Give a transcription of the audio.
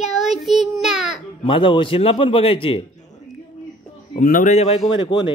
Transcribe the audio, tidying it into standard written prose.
माझा होशील ना पण बघायची. नवऱ्याच्या बायकोमध्ये कोण आहे?